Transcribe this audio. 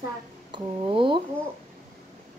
Ku. Ku.